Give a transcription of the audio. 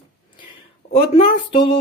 1 столова.